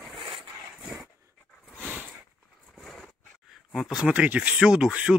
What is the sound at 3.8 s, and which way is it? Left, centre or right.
Speech, centre.